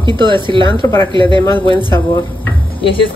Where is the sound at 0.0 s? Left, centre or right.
Centre.